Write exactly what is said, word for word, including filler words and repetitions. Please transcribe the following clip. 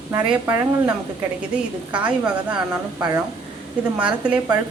நிறைய பழங்கள் நமக்கு கிடைக்கிது. இது காய் வகை தான், ஆனாலும் பழம். இது மரத்திலே பழுக்க.